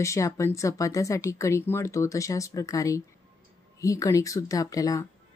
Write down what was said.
जशी आपण चपात्यासाठी कणिक मळतो तशाच प्रकारे ही कणिकसुद्धा आपल्याला.